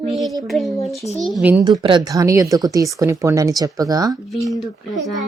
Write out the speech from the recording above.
విందు ప్రధాని యొద్దకు తీసుకుని పొండని చెప్పగా, విందు ప్రధాని.